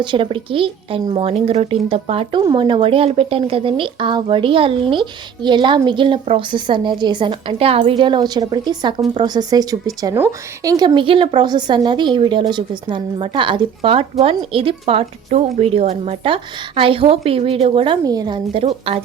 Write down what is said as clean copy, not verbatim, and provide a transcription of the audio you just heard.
వచ్చేటప్పటికి and morning రొటీన్తో పాటు మొన్న వడియాలు పెట్టాను కదండి, ఆ వడియాల్ని ఎలా మిగిలిన ప్రాసెస్ అనేది చేశాను అంటే ఆ వీడియోలో వచ్చేటప్పటికి సగం ప్రాసెస్సే చూపించాను, ఇంకా మిగిలిన ప్రాసెస్ అన్నది ఈ వీడియోలో చూపిస్తున్నాను అనమాట. అది పార్ట్ 1, ఇది పార్ట్ 2 వీడియో అనమాట. I hope ఈ వీడియో కూడా మీరందరూ అది.